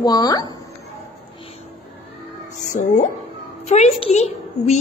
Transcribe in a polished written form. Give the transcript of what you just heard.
1. So, firstly, we